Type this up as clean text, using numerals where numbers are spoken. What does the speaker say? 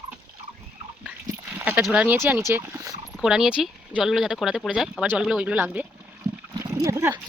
একটা ঝোড়া নিয়েছি আর নিচে খোড়া নিয়েছি, জলগুলো যাতে খোড়াতে পড়ে যায়, আবার জলগুলো ওইগুলো লাগবে।